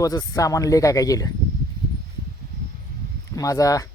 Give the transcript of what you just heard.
सामान लय काय काय गेलं माझा.